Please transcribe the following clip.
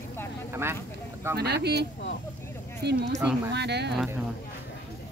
เอามา กล้อง มาเด้อพี่ ซี้นหมู ซี้นหมูมาเด้อ เอามา เอามา